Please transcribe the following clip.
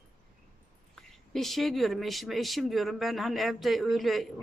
Ve şey diyorum eşime, eşim diyorum ben hani evde öyle.